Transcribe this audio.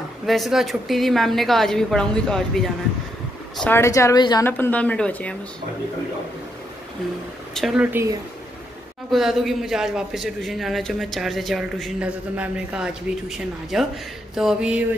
वैसे तो आज छुट्टी थी, मैम ने कहा आज भी पढ़ाऊँगी तो आज भी जाना है। 4:30 बजे जाना, 15 मिनट बचे हैं बस। चलो ठीक है। आपको बता दूँ कि मुझे आज वापस से ट्यूशन जाना है, जो मैं 4 से 4 ट्यूशन जाता तो मैम ने कहा आज भी ट्यूशन आ जाओ। तो अभी।